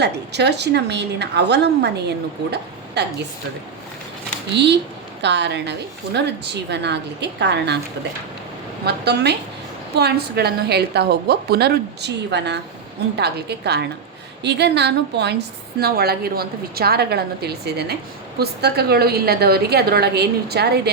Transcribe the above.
ಅಲ್ಲದೆ ಚರ್ಚಿನ ಮೇಲಿನ ಅವಲಂಬನೆಯನ್ನು ಕೂಡ ತಗ್ಗಿಸ್ತದೆ. ಈ ಕಾರಣವೇ ಪುನರುಜ್ಜೀವನ ಆಗಲಿಕ್ಕೆ ಕಾರಣ ಆಗ್ತದೆ. ಮತ್ತೊಮ್ಮೆ ಪಾಯಿಂಟ್ಸ್ಗಳನ್ನು ಹೇಳ್ತಾ ಹೋಗುವ. ಪುನರುಜ್ಜೀವನ ಉಂಟಾಗಲಿಕ್ಕೆ ಕಾರಣ. ಈಗ ನಾನು ಪಾಯಿಂಟ್ಸ್ನ ಒಳಗಿರುವಂಥ ವಿಚಾರಗಳನ್ನು ತಿಳಿಸಿದ್ದೇನೆ. ಪುಸ್ತಕಗಳು ಇಲ್ಲದವರಿಗೆ ಅದರೊಳಗೆ ಏನು ವಿಚಾರ ಇದೆ.